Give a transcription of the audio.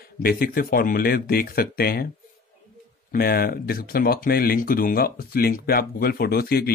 Basic से फॉर्मूले देख सकते हैं। मैं डिस्क्रिप्शन बॉक्स में लिंक दूंगा, उस लिंक पे आप गूगल फोटोज की एक